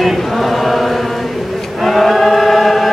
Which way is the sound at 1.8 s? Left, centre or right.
Centre.